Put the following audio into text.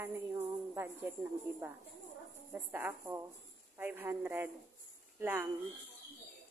Ano yung budget ng iba. Basta ako, 500 lang.